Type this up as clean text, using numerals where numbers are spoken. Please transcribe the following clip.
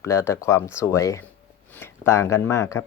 แล้วแต่ความสวย ต่างกันมากครับ